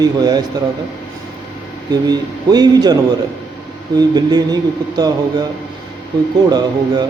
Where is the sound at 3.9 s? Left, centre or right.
Centre.